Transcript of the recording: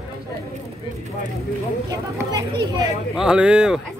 Valeu.